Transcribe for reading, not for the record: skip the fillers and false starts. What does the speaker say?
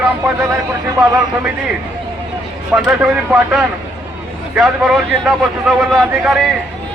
ग्रामपंचायत आणि कृषी बाजार समिती, पंचायत समिती पाटण, त्याचबरोबर जिल्हा पशुसंवर्धन अधिकारी.